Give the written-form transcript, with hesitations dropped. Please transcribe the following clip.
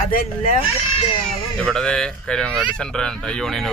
അതെല്ലാം. ഇവിടെ കരുവങ്കാട് സെന്ററാണ് യൂണിയൻ.